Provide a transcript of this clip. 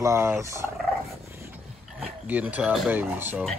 Flies getting to our baby. So.